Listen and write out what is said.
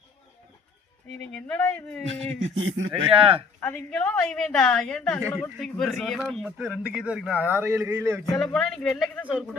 நீங்க என்னடா இது? ரெடியா? அது இங்கெல்லாம் வை வேண்டாம். ஏன்டா அங்கே கூட தூக்கி போடுறீங்க? மொத்தம் ரெண்டு கை தான் இருக்கு. நான் 6 7 கையிலே வைக்கிறேன். சொல்ல போனா இன்னைக்கு வெள்ளைக்கு தான் சோறு.